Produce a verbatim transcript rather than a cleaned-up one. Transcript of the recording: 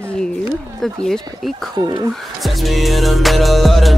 View. The view is pretty cool. Text me in the middle of the